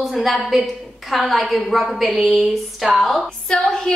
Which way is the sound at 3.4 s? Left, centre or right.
Left.